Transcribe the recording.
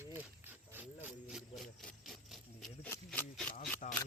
நல்லா கொதி வந்து பாருங்க. இந்த எடுத்து சாப்பிட்டா.